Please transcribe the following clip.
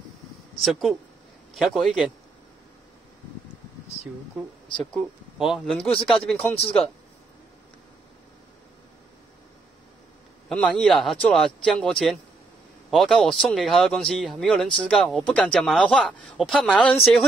石鼓，调过一点，小鼓石鼓，哦，冷固是靠这边控制的，很满意啦，他做了这样多钱，哦，刚我送给他的东西，没有人知道，我不敢讲马来话，我怕马来人协会。